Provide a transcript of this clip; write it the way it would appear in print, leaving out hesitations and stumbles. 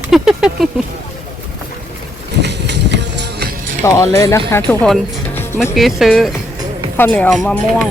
ต่อเลยนะคะทุกคน เมื่อกี้ซื้อ ข้าวเหนียวมะม่วง